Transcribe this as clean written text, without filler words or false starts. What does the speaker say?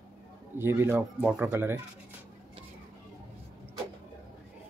ये भी water colour है।